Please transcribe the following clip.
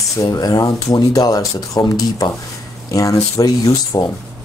It's around $20 at Home Depot, and it's very useful.